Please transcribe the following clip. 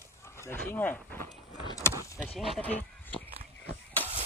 Để xíu nha. Để xíu nha đi.